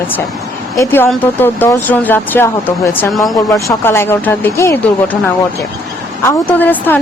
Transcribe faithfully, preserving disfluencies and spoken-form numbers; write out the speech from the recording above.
এতে অন্তত দশ জন যাত্রী আহত হয়েছেন। মঙ্গলবার সকাল এগারোটার দিকে এই দুর্ঘটনা ঘটে। আহতদের স্থানীয়।